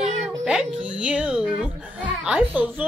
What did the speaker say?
Thank you. I feel so.